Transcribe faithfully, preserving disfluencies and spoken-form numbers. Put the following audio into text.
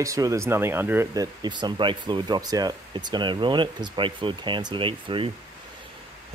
Make sure there's nothing under it that if some brake fluid drops out, it's gonna ruin it, 'cause brake fluid can sort of eat through.